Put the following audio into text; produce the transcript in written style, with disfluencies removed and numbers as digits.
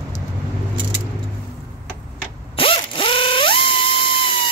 (no speech)